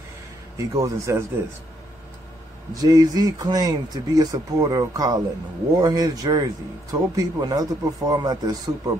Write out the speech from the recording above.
He goes and says this. Jay-Z claimed to be a supporter of Colin, wore his jersey, told people not to perform at the Super